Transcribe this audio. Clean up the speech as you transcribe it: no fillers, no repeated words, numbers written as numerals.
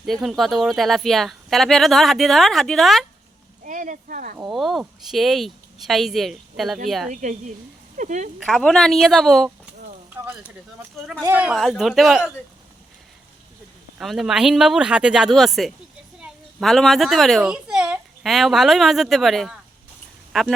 দেখুন কত বড় তেলাপিয়া। তেলাপিয়াটা ধর, হাত দিয়ে ধর, হাত দিয়ে ধর। ও সেই সাইজের তেলাপিয়া। খাবো না, নিয়ে যাবো। মাছ ধরতে আমাদের মাহিন বাবুর হাতে জাদু আছে, ভালো মাছ ধরতে পারে ও। হ্যাঁ, ও ভালোই মাছ ধরতে পারে। আপনার।